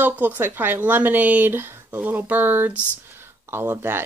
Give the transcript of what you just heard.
Milk looks like probably lemonade, the little birds, all of that.